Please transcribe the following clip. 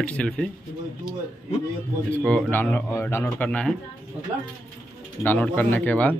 Selfie, इसको download करना है। डाउनलोड करने के बाद।